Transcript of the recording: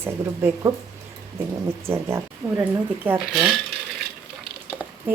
ರುಬ್ಬಬೇಕು. ಇದನ್ನು ಮಿಕ್ಸರ್ಗೆ ಹಾಕಿ ಮೂರನ್ನು ಇದಕ್ಕೆ ಹಾಕುವ.